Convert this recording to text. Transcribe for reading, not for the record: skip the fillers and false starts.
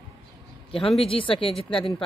कि हम भी जी सकें जितना दिन।